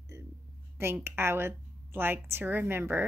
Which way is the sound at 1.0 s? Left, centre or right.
Right.